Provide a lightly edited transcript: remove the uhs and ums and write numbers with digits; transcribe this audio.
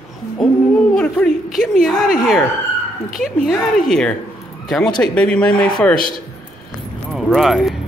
Oh, what a pretty, get me out of here. Get me out of here. Okay, I'm gonna take baby Maymay first. All right.